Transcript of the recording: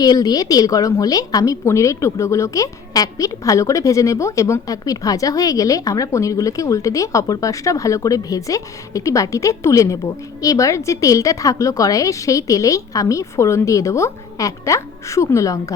তেল দিয়ে তেল গরম হলে আমি পনিরের টুকরোগুলোকে এক পিঠ ভালো করে ভেজে নেব এবং এক পিঠ ভাজা হয়ে গেলে আমরা পনিরগুলোকে উল্টে দিয়ে অপর পাশটা ভালো করে ভেজে একটি বাটিতে তুলে নেব। এবার যে তেলটা থাকলো কড়াইয়ে সেই তেলেই আমি ফোড়ন দিয়ে দেবো একটা শুকনো লঙ্কা।